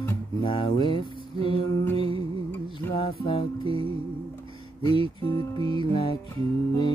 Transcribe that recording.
Now if there is life out there, they could be like you.